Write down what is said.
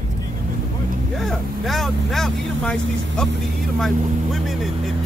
Yeah. Now Edomites, these uppity Edomite women and